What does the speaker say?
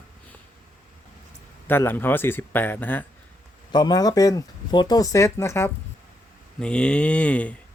ด้านหลังมีคำว่า 48 นะฮะ ต่อมาก็เป็น photo set นะครับ นี่